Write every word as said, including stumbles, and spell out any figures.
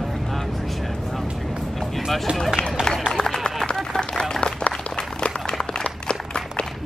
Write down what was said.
I appreciate it. Wow, you're gonna make me emotional again.